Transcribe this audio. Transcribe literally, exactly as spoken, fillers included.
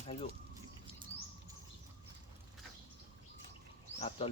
ให้ลูก อาบตอน